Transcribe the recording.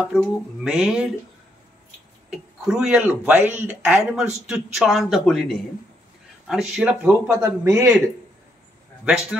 Mahaprabhu made cruel wild animals to chant the holy name, and Srila Prabhupada made Western.